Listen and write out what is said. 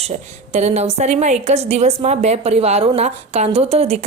છે. ત્યારે નવસારીમાં એક જ દિવસમાં બે પરિવારોના કાંધોતર દીકરા.